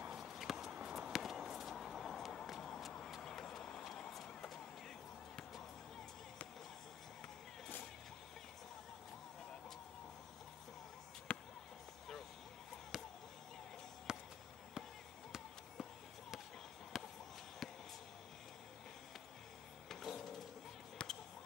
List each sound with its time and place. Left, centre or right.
0.3 s walk: centre
0.8 s walk: centre
1.1 s walk: centre
2.0 s a sound: centre
3.3 s vehicle: centre
11.3 s basketball bounce: left
12.9 s basketball bounce: centre
14.1 s a sound: centre
15.3 s a sound: centre
16.9 s basketball bounce: centre
19.9 s printer: centre
21.0 s a sound: left